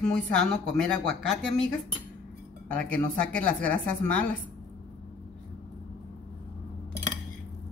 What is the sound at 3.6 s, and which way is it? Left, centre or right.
Speech, centre.